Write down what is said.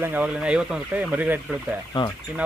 ಯಾವಾಗಲೇ 51 ರೂಪಾಯಿ ಮರಿಗೆ ರೇಟ್ ಬೀಳುತ್ತೆ. ಇನ್ನು.